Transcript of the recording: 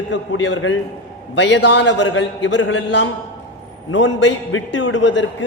இருக்கக்கூடியவர்கள், வயதானவர்கள், இவர்களெல்லாம் நோன்பை விட்டு விடுவதற்கு.